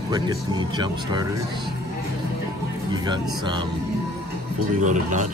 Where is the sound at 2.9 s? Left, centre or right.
Centre.